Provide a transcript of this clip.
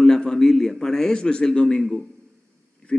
La familia. Para eso es el domingo.